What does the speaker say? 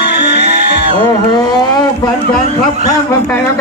โอ้โห แฟนๆครับข้างแฟนๆครับ